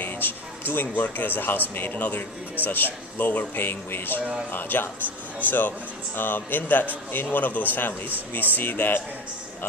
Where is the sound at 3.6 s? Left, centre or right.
Left.